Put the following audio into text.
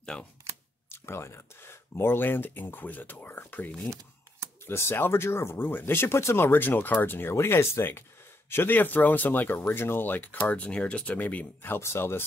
No, probably not. Moorland Inquisitor. Pretty neat. The Salvager of Ruin. They should put some original cards in here. What do you guys think? Should they have thrown some like original like cards in here just to maybe help sell this?